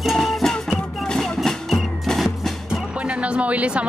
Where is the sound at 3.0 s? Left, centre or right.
Right.